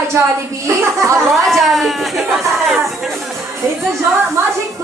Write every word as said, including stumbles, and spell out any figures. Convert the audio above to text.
Jollibee. Aba, Jollibee. It's a jo- magic.